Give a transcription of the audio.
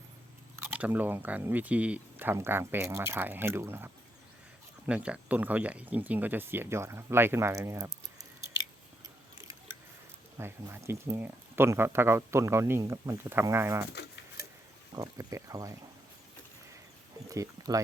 จำลองการวิธีทำกลางแปลงมาถ่ายให้ดูนะครับ เนื่องจากต้นเขาใหญ่จริง ๆ ก็จะเสียบยอดนะครับ ไล่ขึ้นมาแบบนี้ครับ ไล่ขึ้นมาจริงๆต้นเขาถ้าเขาต้นเขานิ่งมันจะทำง่ายมาก ก็ไปแปะเขาไว้ ที่ไล่